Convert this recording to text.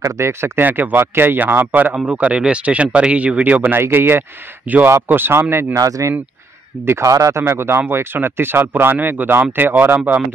कर देख सकते हैं कि वाकई यहाँ पर अमरूका रेलवे स्टेशन पर ही ये वीडियो बनाई गई है। जो आपको सामने नाज़रीन दिखा रहा था मैं गोदाम, वो 129 साल पुराने गोदाम थे और अब हम।